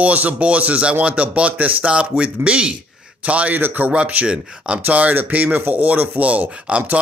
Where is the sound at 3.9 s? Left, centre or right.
Right.